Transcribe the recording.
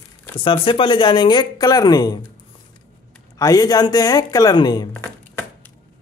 तो सबसे पहले जानेंगे कलर नेम। आइए जानते हैं कलर नेम।